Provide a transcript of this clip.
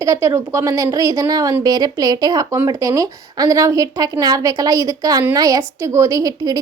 ಗತೆ ರುಬ್ಕೊಂಬಂದೇನ್ರಿ. ಇದನ್ನು ಒಂದು ಬೇರೆ ಪ್ಲೇಟಿಗೆ ಹಾಕೊಂಡ್ಬಿಡ್ತೇನೆ. ಅಂದ್ರೆ ನಾವು ಹಿಟ್ಟು ಹಾಕಿ ನಾದ್ಬೇಕಲ್ಲ, ಇದಕ್ಕೆ ಅನ್ನ ಎಷ್ಟು ಗೋಧಿ ಹಿಟ್ಟು.